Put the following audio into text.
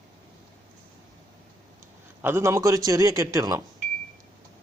അത് നമുക്കൊരു ചെറിയ കെട്ടിടണം.